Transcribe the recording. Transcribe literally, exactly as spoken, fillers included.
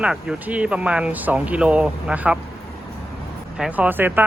หนักอยู่ที่ประมาณ สอง กิโลนะครับ แผงคอเซต้า